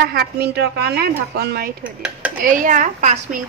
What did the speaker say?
7 মিনিটৰ কাৰণে ঢাকন মাৰি থৈ দিম। এয়া 5 মিনিট।